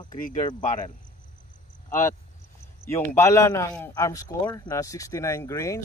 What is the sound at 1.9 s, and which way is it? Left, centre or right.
A man's voice, centre.